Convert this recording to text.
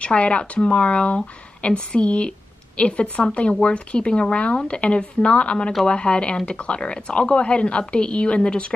Try it out tomorrow and see if it's something worth keeping around, and if not, I'm gonna go ahead and declutter it. So I'll go ahead and update you in the description.